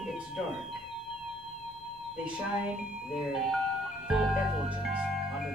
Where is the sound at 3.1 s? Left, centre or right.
Centre.